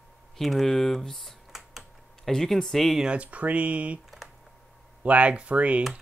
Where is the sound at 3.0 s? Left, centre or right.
Right.